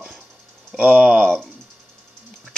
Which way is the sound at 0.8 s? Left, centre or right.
Right.